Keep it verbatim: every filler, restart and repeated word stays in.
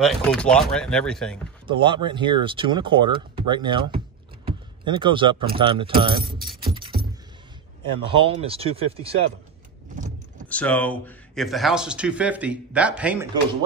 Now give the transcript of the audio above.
That includes lot rent and everything. The lot rent here is two and a quarter right now, and it goes up from time to time. And the home is two fifty-seven. So if the house is two fifty, that payment goes away.